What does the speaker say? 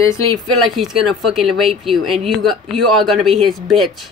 Seriously, feel like he's gonna fucking rape you, and you are gonna be his bitch.